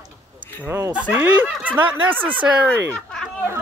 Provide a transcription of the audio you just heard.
Oh, see? It's not necessary.